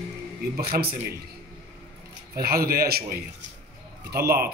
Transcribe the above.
يبقى 5 مللي، فتحاته ضيقه شوية، بيطلع.